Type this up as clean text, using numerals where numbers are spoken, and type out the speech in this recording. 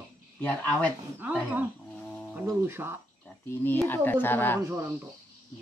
Biar awet. Teh ya. Oh. Kada rusak. Jadi ini itu ada cara seorang tuh.